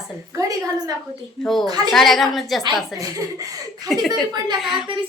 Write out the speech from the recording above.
घडी घालून दाखवते. हो, साड्या घालणं जास्त असेल ह्याच्यात. खाली जरी पडल्या का तरी.